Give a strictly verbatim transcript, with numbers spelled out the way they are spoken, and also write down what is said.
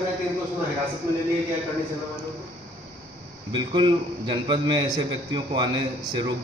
कि इनको सुना हिरासत में ले लिया गया करणी सेना वालों को। बिल्कुल, जनपद में ऐसे व्यक्तियों को आने से रोक।